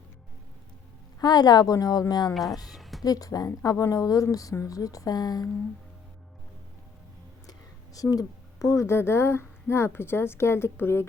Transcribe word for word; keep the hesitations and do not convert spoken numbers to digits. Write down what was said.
Hala abone olmayanlar lütfen abone olur musunuz? Lütfen. Şimdi burada da ne yapacağız? Geldik buraya.